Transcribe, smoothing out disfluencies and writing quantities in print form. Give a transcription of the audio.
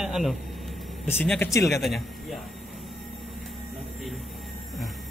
Anu, besinya kecil katanya. Iya. Kecil.